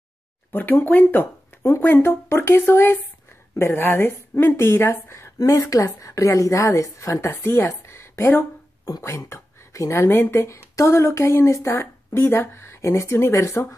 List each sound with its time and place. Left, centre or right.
0.5 s a woman's voice: left